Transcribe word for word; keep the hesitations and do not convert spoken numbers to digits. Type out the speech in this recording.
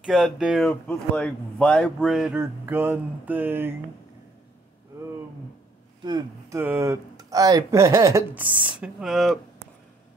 Goddamn, like, vibrator gun thing. Um, the, the iPad set up.